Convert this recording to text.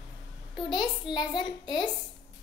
Today's lesson is